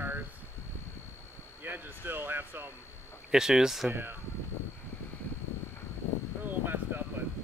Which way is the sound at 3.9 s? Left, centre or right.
Right.